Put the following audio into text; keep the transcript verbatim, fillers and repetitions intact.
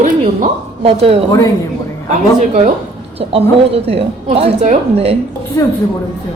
머랭이었나? 맞아요. 머랭이에요, 머랭. 빨개질까요? 저 안 먹어도 돼요. 어, 진짜요? 네. 드세요, 드세요, 머랭 드세요.